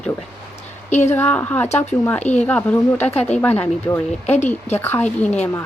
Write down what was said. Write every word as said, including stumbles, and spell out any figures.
လို့ပဲ။ A A ကဟာကျောက်ဖြူမှာ A A ကဘယ်လိုမျိုးတိုက်ခိုက်သိမ်းပိုက်နိုင်ပြီပြောတယ်အဲ့ဒီရခိုင်ပြည်နယ်မှာ။